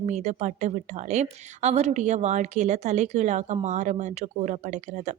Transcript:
மீது பட்டுவிட்டாலே அவருடைய வாழ்க்கையில தலைகீழாக மாறும் என்று கூறப்படுகிறது.